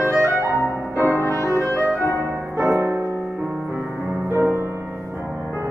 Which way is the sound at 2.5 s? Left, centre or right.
Right.